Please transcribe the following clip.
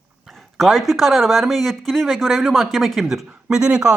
Gaybi karar vermeye yetkili ve görevli mahkeme kimdir? Medeni Kanun.